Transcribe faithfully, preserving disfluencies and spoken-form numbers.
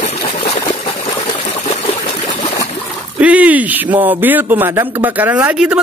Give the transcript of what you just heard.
Ih, mobil pemadam kebakaran lagi teman.